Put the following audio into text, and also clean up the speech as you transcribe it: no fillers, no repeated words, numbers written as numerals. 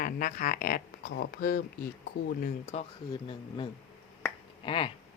นะคะแอดขอเพิ่มอีกคู่หนึ่งก็คือ 11